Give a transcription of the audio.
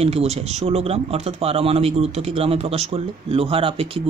বোঝায় 16 গ্রাম, অর্থাৎ পারমাণবিক গুরুত্বকে গ্রামে প্রকাশ করলে। লোহার আপেক্ষিক।